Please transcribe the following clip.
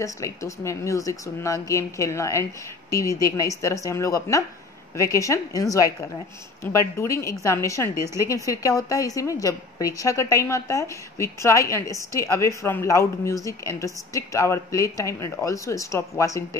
Just like तो उसमें music सुनना, गेम खेलना एंड टीवी देखना, इस तरह से हम लोग अपना वेकेशन एंजॉय कर रहे हैं। But during examination days, लेकिन फिर क्या होता है इसी में जब परीक्षा का टाइम आता है, we try and stay away from loud music and restrict our play time and also stop watching.